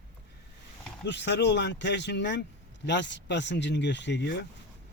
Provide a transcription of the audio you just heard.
Bu sarı olan ters ünlem lastik basıncını gösteriyor.